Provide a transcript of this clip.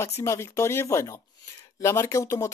Máxima victoria. Y bueno, la marca automotriz.